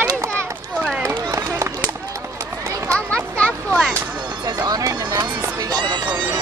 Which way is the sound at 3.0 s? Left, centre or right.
Centre.